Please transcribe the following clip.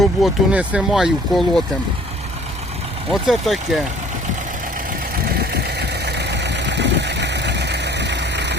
Роботу не симаю, колотим. Оце таке.